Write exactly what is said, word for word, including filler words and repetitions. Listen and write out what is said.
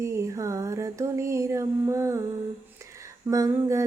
హారతులీరమ్మ. మంగళ.